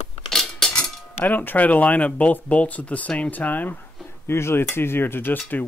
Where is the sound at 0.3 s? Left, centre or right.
Centre.